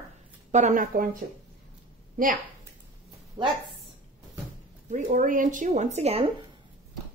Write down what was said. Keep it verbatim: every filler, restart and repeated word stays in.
but I'm not going to. Now, let's reorient you once again.